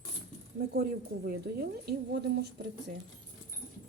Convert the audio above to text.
Ми корівку видоїли і вводимо шприци.